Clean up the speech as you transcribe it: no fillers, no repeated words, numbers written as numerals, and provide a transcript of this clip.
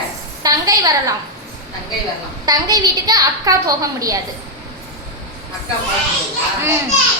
தங்கை வரலாம். தங்கை வரலாம். தங்கை வீட்டுக்கு அக்கா போக முடியாது. அக்கா போக முடியாதா? ம்.